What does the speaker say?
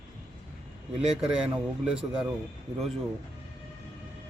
విలేకరి అయిన ఓబులేసు గారు ఈరోజు.